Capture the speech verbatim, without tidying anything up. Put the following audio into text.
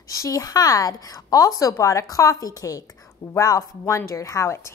She had also bought a coffee cake. Ralph wondered how it tasted.